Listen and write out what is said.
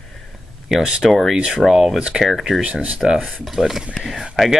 You know, stories for all of its characters and stuff. But I got